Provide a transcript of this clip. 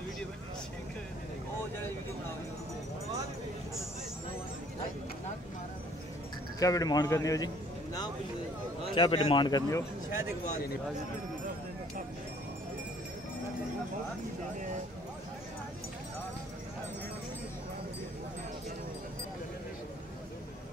کیا پہ ڈیمانڈ کرنے ہو جی؟ کیا پہ ڈیمانڈ کرنے ہو؟